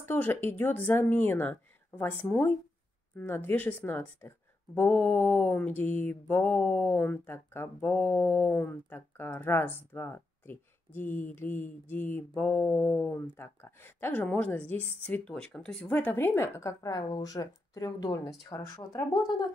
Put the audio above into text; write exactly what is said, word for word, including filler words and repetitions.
Тоже идет замена восьмой на две шестнадцатых. Бом, ди, бом, така, бом, така. Раз, два, три. Ди, ли, ди, бом, така. Также можно здесь с цветочком. То есть в это время, как правило, уже трехдольность хорошо отработана.